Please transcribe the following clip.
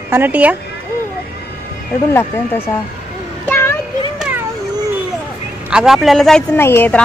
हा ना टिया, रडून लागते ना तसा. अगं आपल्याला जायचं नाहीये तर.